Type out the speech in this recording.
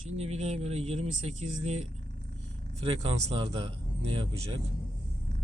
Şimdi bir de böyle 28'li frekanslarda ne yapacak?